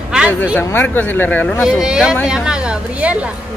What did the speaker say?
Desde San Marcos y le regaló una su cama. Se llama Gabriela.